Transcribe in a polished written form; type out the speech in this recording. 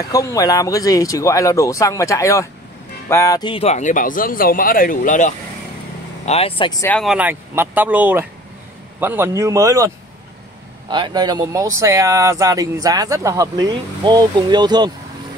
Không phải làm một cái gì, chỉ gọi là đổ xăng mà chạy thôi. Và thi thoảng thì bảo dưỡng dầu mỡ đầy đủ là được. Đấy, sạch sẽ ngon lành, mặt táp lô này vẫn còn như mới luôn. Đấy, đây là một mẫu xe gia đình giá rất là hợp lý, vô cùng yêu thương.